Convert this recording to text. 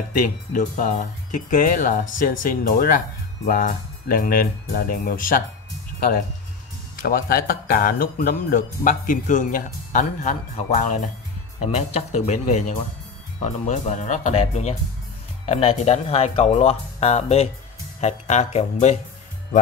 Tiền được thiết kế là CNC nổi ra và đèn nền là đèn màu xanh rất là đẹp. Các bác thấy tất cả nút nấm được bát kim cương nha, ánh hánh hào quang lên này, em mét chắc từ bển về nha các bác. Nó mới và nó rất là đẹp luôn nha. Em này thì đánh hai cầu loa A B hoặc A kèm B.